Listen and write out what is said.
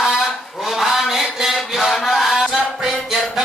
ఓం మహానేత్రేభ్యో నమః. ప్రీత్యర్థం.